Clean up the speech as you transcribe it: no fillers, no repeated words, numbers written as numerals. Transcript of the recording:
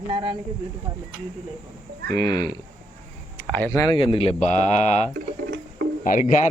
అన్నారానికి beauty parlour beauty లేకుండా. అరినారాయణకి ఎందుకు లేబ్బా? అడిగారు.